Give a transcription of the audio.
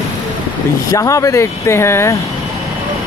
यहाँ पे देखते हैं।